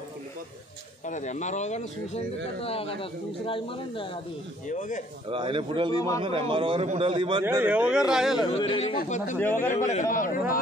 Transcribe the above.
కదా ఎంఆర్ఓ గారిని చూసేందుకు కదా, చూసి రాయమనండి. అది ఆయన ఫోటోలు తీయమంటున్నారు, ఎంఆర్ఓ గారు ఫోటోలు తీయమంటున్నారు. రాయాలి.